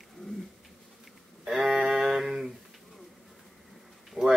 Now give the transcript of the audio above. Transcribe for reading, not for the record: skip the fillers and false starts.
Ouais.